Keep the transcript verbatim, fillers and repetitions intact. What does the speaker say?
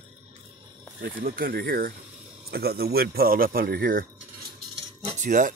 And if you look under here, I got the wood piled up under here. See that?